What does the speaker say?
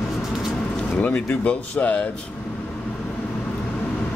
So let me do both sides.